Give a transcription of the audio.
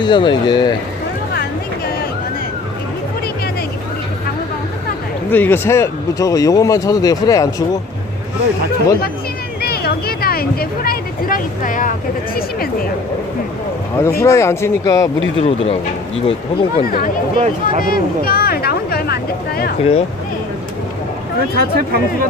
잖아 이게. 결로가 안 생겨요, 이거는. 물 뿌리면은 이게 불이 이렇게 방울방울 흩어져요. 근데 이거 뭐 저거 요거만 쳐도 돼? 후라이 안 치고? 후라이 다 이거 치는데 여기에다 이제 후라이드 들어있어요. 그래서 치시면 돼요. 아, 근데 후라이 안 치니까 물이 들어오더라고. 이거 호동 건데. 아닌데 후라이 다 이거는 들어온다. 무결 나온 지 얼마 안 됐어요. 아, 그래요? 네. 이건 자체 방수가.